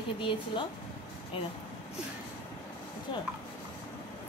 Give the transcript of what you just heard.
রেখে দিয়েছিল, এই দেখো, বুঝছো?